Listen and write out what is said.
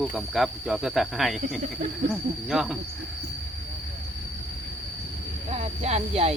ผู้กำกับจอบจะตาย ย่อม อาจารย์ใหญ่